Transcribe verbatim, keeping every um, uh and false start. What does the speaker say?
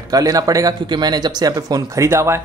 कर लेना पड़ेगा, क्योंकि मैंने जब से यहाँ पे फोन खरीदा हुआ है।